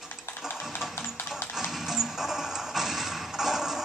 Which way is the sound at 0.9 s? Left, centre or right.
Left.